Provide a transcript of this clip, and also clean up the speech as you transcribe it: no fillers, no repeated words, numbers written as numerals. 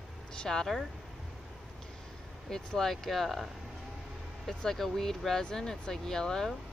Shatter. It's like a weed resin. It's like yellow.